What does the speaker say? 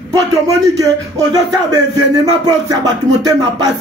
Mpo tomoni ke ozosala baévénement mpo okisa bato motema pasi.